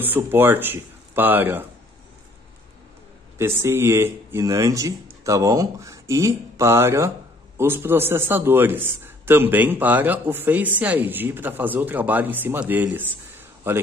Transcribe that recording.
Suporte para PCIe e NAND, tá bom? E para os processadores, também para o Face ID, para fazer o trabalho em cima deles. Olha.